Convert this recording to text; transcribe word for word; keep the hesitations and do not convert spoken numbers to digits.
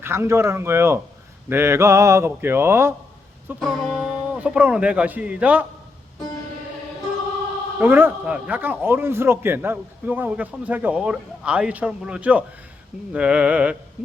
강조하라는 거예요. 내가 가볼게요. 소프라노, 소프라노 내가 시작. 여기는 자, 약간 어른스럽게, 나 그동안 우리가 섬세하게 어른, 아이처럼 불렀죠. 네.